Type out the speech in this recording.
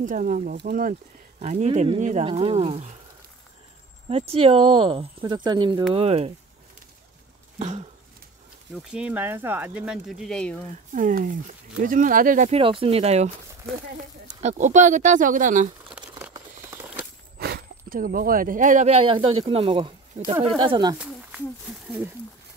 혼자만 먹으면 아니 됩니다. 맞지요, 구독자님들. 욕심이 많아서 아들만 둘이래요. 에이, 요즘은 아들 다 필요 없습니다요. 아, 오빠 그 따서 여기다 놔. 저거 먹어야 돼. 야, 야, 야, 야, 너 이제 그만 먹어. 여기다 빨리 따서 놔.